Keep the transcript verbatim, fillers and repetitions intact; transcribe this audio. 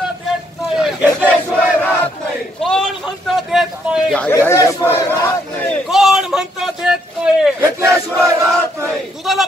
देत नाही. घेतल्याशिवाय राहत नाही. कोण म्हणतं देत नाही? घेतल्याशिवाय राहत नाही. कोण म्हणतं देत नाही? घेतल्याशिवाय राहत नाही. दुधाला.